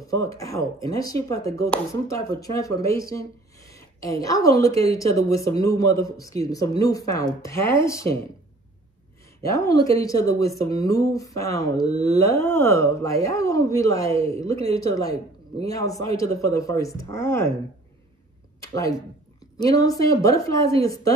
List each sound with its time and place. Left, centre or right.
0.0 s speech: centre
9.4 s speech: centre
18.6 s a woman's voice: centre